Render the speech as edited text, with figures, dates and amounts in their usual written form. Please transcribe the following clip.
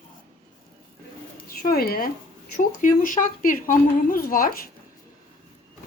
Şöyle çok yumuşak bir hamurumuz var.